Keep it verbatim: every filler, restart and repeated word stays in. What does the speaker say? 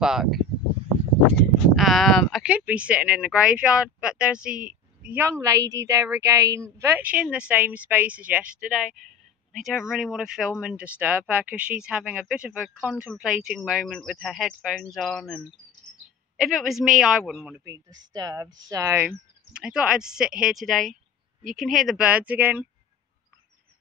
Park. Um, I could be sitting in the graveyard, but there's a young lady there again, virtually in the same space as yesterday. I don't really want to film and disturb her 'cause she's having a bit of a contemplating moment with her headphones on, and if it was me, I wouldn't want to be disturbed. So I thought I'd sit here today. You can hear the birds again.